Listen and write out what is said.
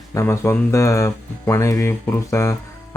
நம்ம சொந்த மனைவி, புருஷன்.